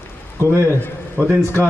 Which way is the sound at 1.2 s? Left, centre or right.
Centre.